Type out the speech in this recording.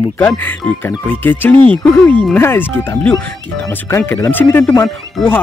Menemukan ikan koi kecil nih. Huhui, nice. Kita ambil yuk. Kita masukkan ke dalam sini teman-teman. Wah.